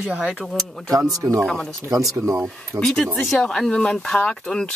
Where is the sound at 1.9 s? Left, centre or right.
Right.